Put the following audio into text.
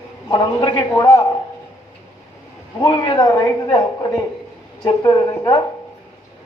మనందరికీ కూడా భూమి మీద రైతుదే హక్కు అని చెప్పే విధంగా.